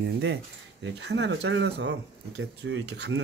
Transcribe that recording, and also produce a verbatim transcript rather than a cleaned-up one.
있는데 이렇게 하나로 잘라서 이렇게 쭉 이렇게 감는.